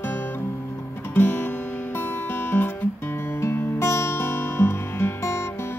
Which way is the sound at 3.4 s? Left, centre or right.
Left.